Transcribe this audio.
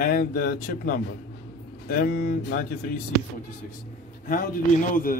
And the chip number M93C46. How did we know the